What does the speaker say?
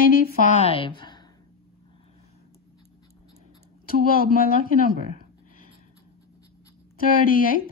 95. 12, my lucky number. 38.